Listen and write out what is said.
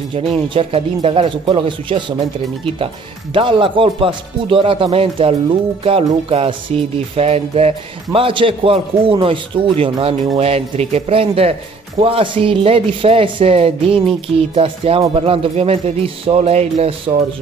Giannini cerca di indagare su quello che è successo, mentre Nikita dà la colpa spudoratamente a Luca. Luca si difende, ma c'è qualcuno in studio, una new entry, che prende quasi le difese di Nikita. Stiamo parlando ovviamente di Soleil Sorge.